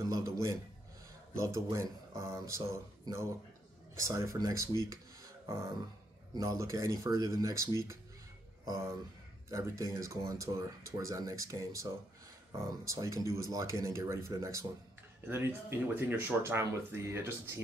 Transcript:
Love to win. Love to win. So, excited for next week. Not looking any further than next week. Everything is going towards that next game. So all you can do is lock in and get ready for the next one. And then within your short time with the just the team.